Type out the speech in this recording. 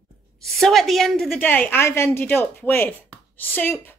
So at the end of the day, I've ended up with soup,